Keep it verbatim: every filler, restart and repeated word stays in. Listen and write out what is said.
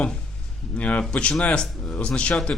е, починає означати.